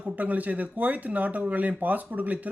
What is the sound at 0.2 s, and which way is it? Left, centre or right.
Speech, right.